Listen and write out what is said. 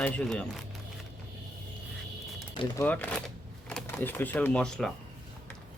250 গ্রাম। এরপর স্পেশাল মশলা।